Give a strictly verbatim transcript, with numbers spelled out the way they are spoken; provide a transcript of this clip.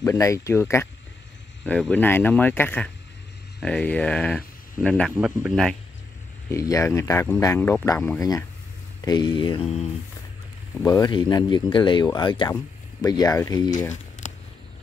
Bên đây chưa cắt, rồi bữa nay nó mới cắt ha, rồi nên đặt mất bên đây. Thì giờ người ta cũng đang đốt đồng rồi cả nhà. Thì bữa thì nên dựng cái liều ở trỏng, bây giờ thì.